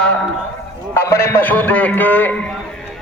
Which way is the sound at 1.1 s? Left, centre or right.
Left.